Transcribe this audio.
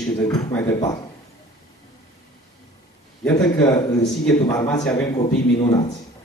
Și le duc mai departe. Iată că în Sighetul Marmației avem copii minunați.